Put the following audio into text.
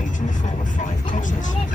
In the form of five crosses.